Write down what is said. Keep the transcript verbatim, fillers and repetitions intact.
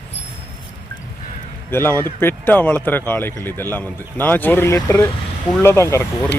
இதெல்லாம் வந்து பெட்டாக வளர்த்துற காளைகள். இதெல்லாம் வந்து நான் ஒரு லிட்டரு ஃபுல்லாக தான் கறக்கும். ஒரு.